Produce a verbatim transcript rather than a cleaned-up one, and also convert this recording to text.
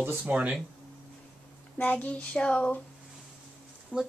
This morning. Maggie Show.